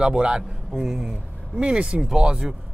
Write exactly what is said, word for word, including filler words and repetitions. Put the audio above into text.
Elaborar um mini simpósio.